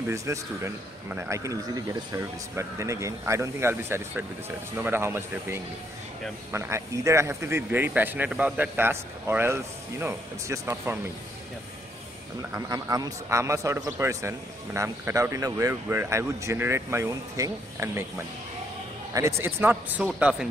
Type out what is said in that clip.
Business student, মানে I can easily get a service, but then again, I don't think I'll be satisfied with the service, no matter how much they're paying me. মানে either I have to be very passionate about that task or else it's just not for me. I mean, I'm a sort of a person, I mean, I'm cut out in a way where I would generate my own thing and make money. And it's not so tough in